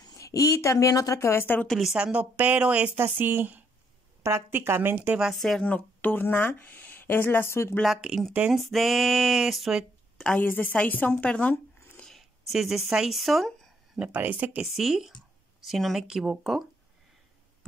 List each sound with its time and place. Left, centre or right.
0.2 s speech: left
1.2 s speech: left
2.1 s speech: right
3.0 s speech: right
4.2 s speech: right
5.3 s speech: centre
5.6 s speech: left
7.8 s speech: centre
8.3 s speech: centre
8.5 s speech: centre
10.4 s speech: left
12.0 s speech: centre
14.1 s speech: right
14.7 s speech: centre